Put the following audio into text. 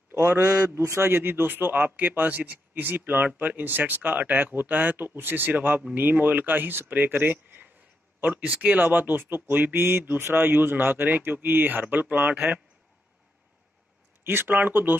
और दूसरा, यदि दोस्तों आपके पास किसी प्लांट पर इंसेक्ट्स का अटैक होता है तो उसे सिर्फ आप नीम ऑयल का ही स्प्रे करें और इसके अलावा दोस्तों कोई भी दूसरा यूज़ ना करें, क्योंकि ये हर्बल प्लांट है। इस प्लांट को दोस्तों।